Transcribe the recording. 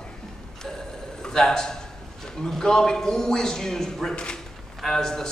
That Mugabe always used Britain as the